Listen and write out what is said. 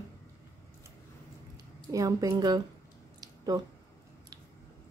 Yang benggol tuh.